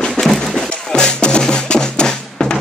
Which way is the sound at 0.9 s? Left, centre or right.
Left.